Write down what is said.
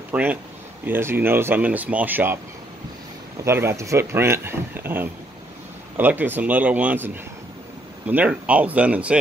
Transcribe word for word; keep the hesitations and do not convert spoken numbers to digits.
Footprint. As you notice, I'm in a small shop. I thought about the footprint. Um, I looked at some littler ones, and when they're all done and said,